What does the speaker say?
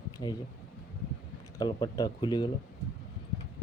এই যে কালো পাটটা খুলে গেল।